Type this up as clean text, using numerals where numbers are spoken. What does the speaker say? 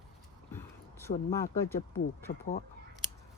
ส่วนมากก็จะปลูกเฉพาะ